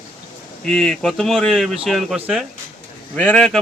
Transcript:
ఈ కొత్తమూరి విషయానికి వస్తే వేరే.